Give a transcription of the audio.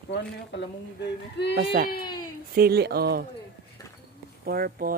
Kuan niyo kalamunggay ni. Pasa. Sili oh. Purple.